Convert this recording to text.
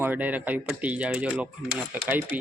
આવે, ડાયરેક્ટ આવી પટ્ટી જ આવે. જો લોખંડની આપણે કાપી.